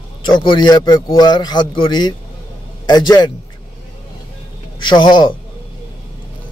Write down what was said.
Chakaria পেকুয়ার হাতঘড়ির agent সহ।